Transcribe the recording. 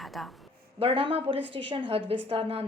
હતા. Varnama police station હદ વિસ્તારના.